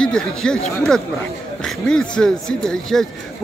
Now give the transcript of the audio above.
سيدي حجاج ولاد مراح، خميس سيدي حجاج.